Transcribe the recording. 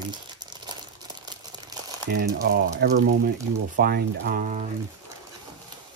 And every moment you will find on.